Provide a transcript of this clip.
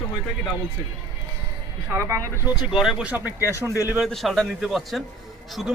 হয়ে থাকে ডাবল সাইজের। সারা বাংলাদেশে হচ্ছে ঘরে বসে আপনি ক্যাশ অন ডেলিভারিতে শালটা নিতে পারছেন। শুধু।